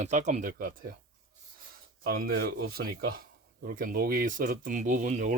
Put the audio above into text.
닦으면 될 것 같아요. 다른 데 없으니까 이렇게 녹이 슬었던 부분 요걸.